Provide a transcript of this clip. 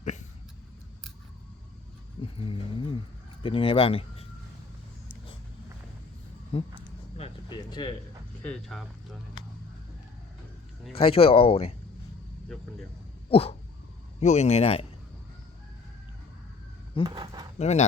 อื้อหือเป็นยังไงบ้างนี่ น่าจะเปลี่ยนแค่ชาร์ปตัวนี้ครับนี่ ใครช่วยเอาออกเนี่ย ยกคนเดียว อู้ยกยังไงได้หึมันไม่หนัก